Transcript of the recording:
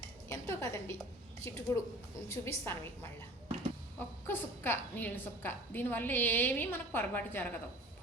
ఎంతో కదండి, చిట్టుకుడు చూపిస్తాను మీకు మళ్ళీ. ఒక్క సుక్క నీళ్ళ సుక్క, దీనివల్ల ఏమీ మనకు పొరపాటు జరగదు.